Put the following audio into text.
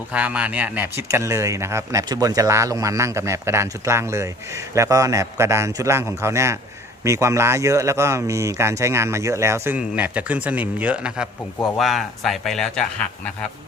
ลูกค้ามาเนี่ยแหนบชิดกันเลยนะครับแหนบชุดบนจะล้าลงมานั่งกับแหนบกระดานชุดล่างเลย แล้วก็แหนบกระดานชุดล่างของเขาเนี่ยมีความล้าเยอะแล้วก็มีการใช้งานมาเยอะแล้ว ซึ่งแหนบจะขึ้นสนิมเยอะนะครับ ผมกลัวว่าใส่ไปแล้วจะหักนะครับ